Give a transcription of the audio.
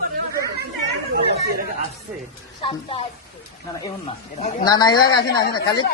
না, না, এখন না। না, না, এর আগে আসে না, আসে না, খালি।